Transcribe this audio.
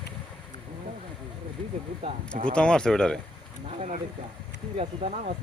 গুতা মারছে ওটারে।